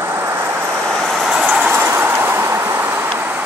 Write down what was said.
(no speech)